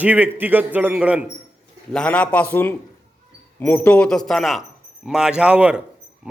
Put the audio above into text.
ही व्यक्तिगत जडणघडण लहानापासून मोठं होत असताना माझ्यावर.